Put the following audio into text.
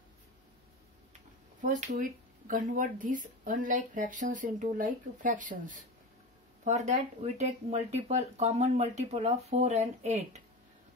First we convert these unlike fractions into like fractions. For that we take common multiple of 4 and 8.